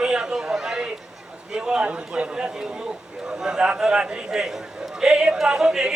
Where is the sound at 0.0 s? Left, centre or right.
Centre.